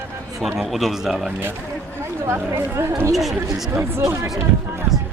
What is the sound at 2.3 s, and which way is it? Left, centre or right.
Speech, right.